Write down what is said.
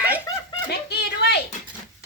แม็กกี้ด้วย